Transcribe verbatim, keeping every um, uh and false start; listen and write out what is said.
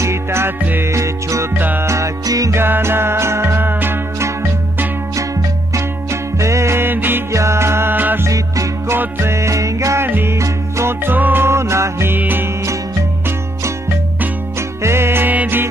Tate chota chingana. Endi ya shitiko tengani tsonahi. Endi.